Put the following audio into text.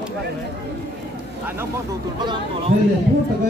Hei le phur taka.